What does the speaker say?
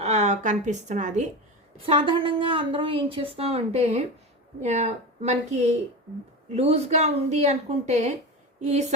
కనిపిస్తున్నది. సాధారణంగా అందరం ఏం చేస్తామంటే మనకి లూజ్గా ఉంది అనుకుంటే ఈ